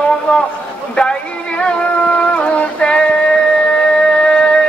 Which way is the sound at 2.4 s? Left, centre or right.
Left.